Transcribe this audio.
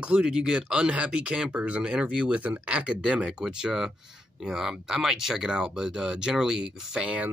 Included, you get Unhappy Campers, an interview with an academic, which, you know, I might check it out, but generally fans.